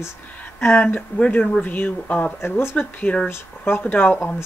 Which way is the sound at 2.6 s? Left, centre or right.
Left.